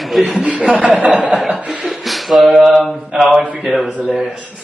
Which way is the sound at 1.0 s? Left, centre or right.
Right.